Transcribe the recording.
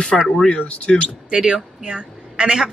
Fried Oreos too. They do, yeah. And they have